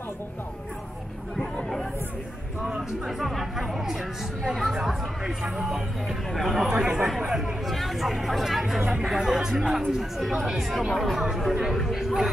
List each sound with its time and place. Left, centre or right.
3.1 s speech: centre
6.7 s speech: centre
7.6 s speech: centre
8.8 s speech: centre